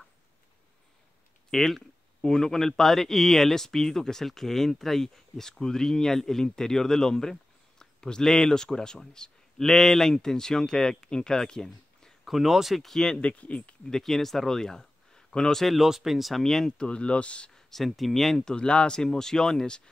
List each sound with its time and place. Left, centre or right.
1.5 s speech: centre
12.3 s speech: centre
13.2 s speech: left
13.8 s speech: centre
15.6 s speech: centre
16.7 s speech: centre
17.6 s speech: centre
18.4 s speech: centre